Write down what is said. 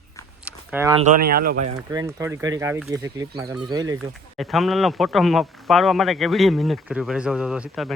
કંઈ વાંધો નહીં, હાલો ભાઈ, ટ્રેન થોડી ઘડીક આવી ગઈ છે ક્લિપમાં, તમે જોઈ લેજો. એ થંબનેલનો ફોટો પાડવા માટે કેવડી મહેનત કરવી પડે. જો જો જો સીતાબેન.